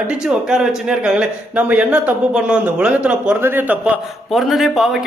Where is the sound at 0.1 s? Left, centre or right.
Centre.